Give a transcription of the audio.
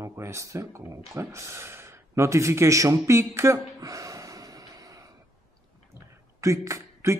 Queste comunque. Notification Peek, Tweak.